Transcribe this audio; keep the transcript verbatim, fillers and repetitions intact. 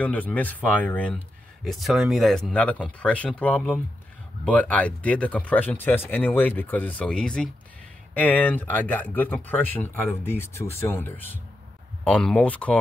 Cylinders misfiring is telling me that it's not a compression problem, but I did the compression test anyways because it's so easy, and I got good compression out of these two cylinders. On most cars,